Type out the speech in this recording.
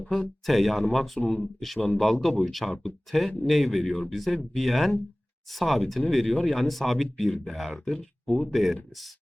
T, yani maksimum ışımanın dalga boyu çarpı T neyi veriyor bize? Wien sabitini veriyor. Yani sabit bir değerdir bu değerimiz.